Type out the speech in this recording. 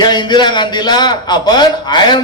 या इंदिरा गांधीला आपण आयर्न.